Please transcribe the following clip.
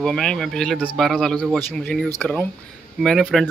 मैं पिछले 10-12 सालों से washing machine use कर रहा हूँ। मैंने फ्रंट।